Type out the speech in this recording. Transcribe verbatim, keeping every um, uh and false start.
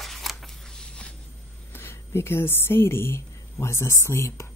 Because Sadie was asleep.